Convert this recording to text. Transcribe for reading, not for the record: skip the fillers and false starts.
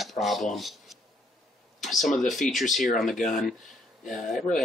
Problem. Some of the features here on the gun, it really